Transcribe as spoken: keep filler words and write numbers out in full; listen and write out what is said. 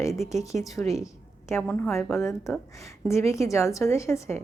এদিকে খিচুড়ি কেমন হয় বলেন তো? জিভে কি জল চলে এসেছে?